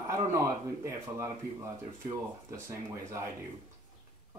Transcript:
I don't know if a lot of people out there feel the same way as I do.